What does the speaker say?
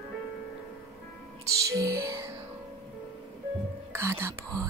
Ci cada poi.